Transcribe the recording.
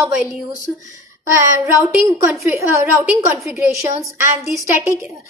Values, routing configurations, and the static.